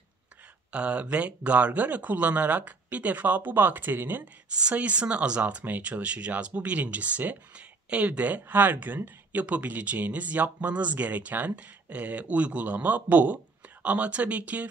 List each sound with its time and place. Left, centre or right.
0.7 s speech: centre
4.5 s speech: centre